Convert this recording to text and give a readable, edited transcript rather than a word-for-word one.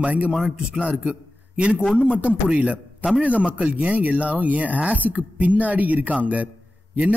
பயங்கரமான ட்விஸ்ட்லாம் இருக்கு. எனக்கு ஒன்று மட்டும் புரியல, தமிழக மக்கள் ஏன் எல்லாரும் ஏன் ஆஸுக்கு பின்னாடி இருக்காங்க? என்ன?